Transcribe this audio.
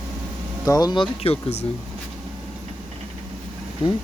Daha olmadı ki o kızın. Hı?